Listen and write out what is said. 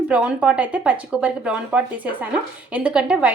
Brown pot అయితే పచ్చి కొబ్బరికి brown pot తీసేసాను, ఎందుకంటే వైట్.